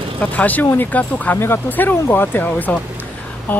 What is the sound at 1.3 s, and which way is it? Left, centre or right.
Speech, left.